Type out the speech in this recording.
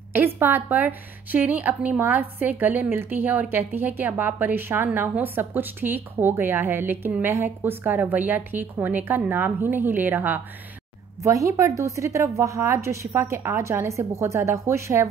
इस बात पर शीरीं अपनी माँ से गले मिलती है और कहती है कि अब आप परेशान ना हो, सब कुछ ठीक हो गया है। लेकिन महक उसका रवैया ठीक होने का नाम ही नहीं ले रहा। वहीं पर दूसरी तरफ वहाज जो शिफा के आ जाने से बहुत ज़्यादा खुश है।